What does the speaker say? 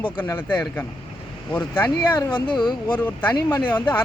புறம்போக்கு நிலத்தை எடுக்கணும். ஒரு தனியார் வந்து ஒரு தனி மனிதன் வந்து.